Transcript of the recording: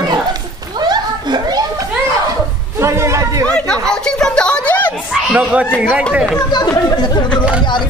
Right here, right here, right here. No coaching from the audience! No coaching, right there. Tinuturuan ni Ari.